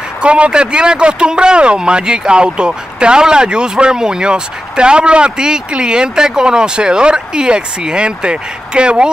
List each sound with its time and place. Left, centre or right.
0.2 s speech: right